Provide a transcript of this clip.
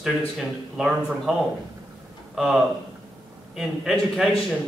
Students can learn from home. In education,